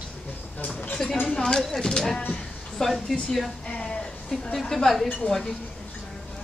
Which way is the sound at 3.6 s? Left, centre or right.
Left.